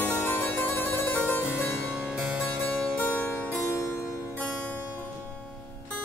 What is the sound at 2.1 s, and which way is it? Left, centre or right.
Harpsichord, centre.